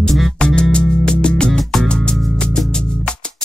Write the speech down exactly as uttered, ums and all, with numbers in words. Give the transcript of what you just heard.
(no speech)